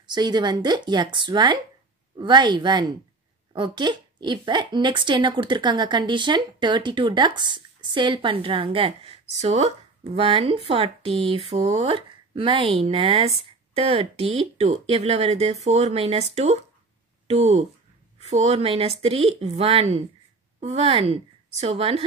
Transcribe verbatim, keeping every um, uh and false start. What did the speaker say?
So இது வந்து X one Y one. Okay, இப்போ நெக்ஸ்ட் என்ன கொடுத்துருக்காங்க condition? Thirty two ducks sale பண்ணுறாங்க. So one forty four minus thirty two எவ்வளோ வருது? Four minus two two, four minus three one one. So one.